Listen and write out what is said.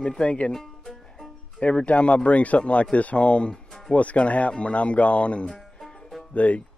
Me thinking every time I bring something like this home, what's going to happen when I'm gone and they